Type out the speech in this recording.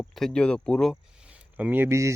થઈ ગયો તો પૂરો. અમે બીજી.